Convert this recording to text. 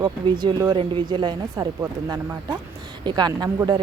ఒక whistle 2 whistle అయినా సరిపోతుంది అనమాట. ఇక అన్నం కూడా.